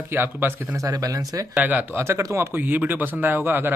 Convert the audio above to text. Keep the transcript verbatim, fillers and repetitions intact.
कि आपके पास कितने सारे बैलेंस है आएगा। तो आशा करता हूँ आपको ये वीडियो पसंद आया होगा। अगर।